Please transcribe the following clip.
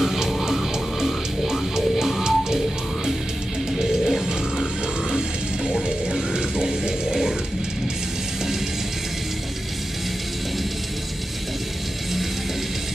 (no speech)